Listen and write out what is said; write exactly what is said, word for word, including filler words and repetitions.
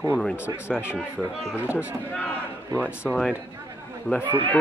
Corner in succession for the visitors. Right side, left foot.